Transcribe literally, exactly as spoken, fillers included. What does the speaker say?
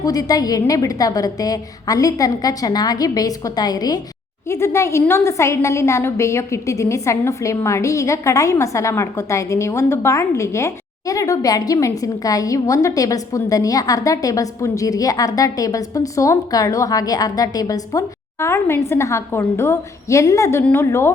ಕುದೀತಾ ಎಣ್ಣೆ ಬಿಡ್ತಾ ಬರುತ್ತೆ. ಅಲ್ಲಿ ತನಕ ಚೆನ್ನಾಗಿ ಬೇಯಿಸ್ಕೊತಾ ಇರಿ. ಇದನ್ನ ಇನ್ನೊಂದು ಸೈಡ್ನಲ್ಲಿ ನಾನು ಬೇಯೋಕೆ ಇಟ್ಟಿದ್ದೀನಿ ಸಣ್ಣ ಫ್ಲೇಮ್ ಮಾಡಿ. ಈಗ ಕಡಾಯಿ ಮಸಾಲ ಮಾಡ್ಕೋತಾ ಇದ್ದೀನಿ. ಒಂದು ಬಾಣಲಿಗೆ ಎರಡು ಬ್ಯಾಡಗಿ ಮೆಣಸಿನ್ಕಾಯಿ, ಒಂದು ಟೇಬಲ್ ಸ್ಪೂನ್ ಧನಿಯಾ, ಅರ್ಧ ಟೇಬಲ್ ಸ್ಪೂನ್ ಜೀರಿಗೆ, ಅರ್ಧ ಟೇಬಲ್ ಸ್ಪೂನ್ ಸೋಂಪು ಕಾಳು, ಹಾಗೆ ಅರ್ಧ ಟೇಬಲ್ ಸ್ಪೂನ್ ಕಾಳು ಮೆಣಸನ್ನ ಹಾಕ್ಕೊಂಡು ಎಲ್ಲದನ್ನು ಲೋ.